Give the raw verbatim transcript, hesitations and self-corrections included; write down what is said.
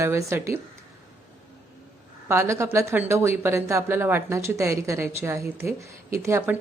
वेळसाठी. पालक आपला थंड होईपर्यंत आपल्याला वाटणाची तयारी करायची आहे. इथे इथे आपण.